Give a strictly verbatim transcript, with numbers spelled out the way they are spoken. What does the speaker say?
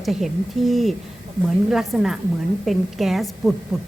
จะเห็นที่เหมือนลักษณะเหมือนเป็นแก๊สปุดปุด